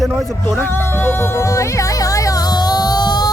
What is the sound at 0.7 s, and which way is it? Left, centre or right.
Music, left.